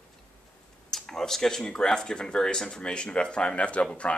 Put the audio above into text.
Of sketching a graph given various information of f prime and f double prime.